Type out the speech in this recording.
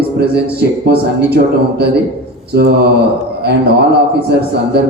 Presence, check post అన్ని చోట్ల ఉంటుంది. So and all officers అందరు.